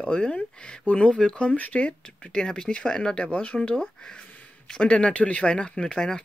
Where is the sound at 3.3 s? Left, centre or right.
Left.